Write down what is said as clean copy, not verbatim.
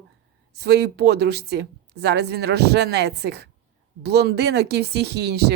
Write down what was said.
своїй подружці. Зараз він розжене цих блондинок і всіх інших.